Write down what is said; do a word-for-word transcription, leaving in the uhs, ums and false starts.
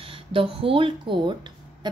The whole court.